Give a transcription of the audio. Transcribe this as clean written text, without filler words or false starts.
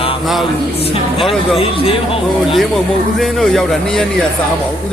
ငါဦးဟောတော့ လေးမဟုတ် ဟိုလေးမဟုတ်မဟုတ်ဦးဇင်းတို့ရောက်တာ2ရက်နေ့ကစားပါဦး။